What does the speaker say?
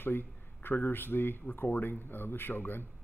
Triggers the recording of the Shogun.